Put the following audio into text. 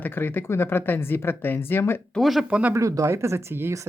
Критикою, на претензії претензіями. Тоже понаблюдайте за цією ситуацією.